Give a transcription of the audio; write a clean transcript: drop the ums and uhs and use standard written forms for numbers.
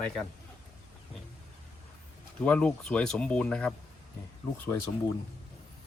อะไรกัน นี่ ถือว่าลูกสวยสมบูรณ์นะครับนี่ลูกสวยสมบูรณ์